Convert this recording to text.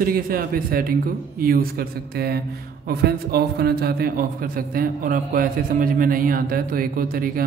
तरीके से आप इस सेटिंग को यूज़ कर सकते हैं। और फ्रेंड्स ऑफ करना चाहते हैं ऑफ कर सकते हैं। और आपको ऐसे समझ में नहीं आता है तो एक और तरीका।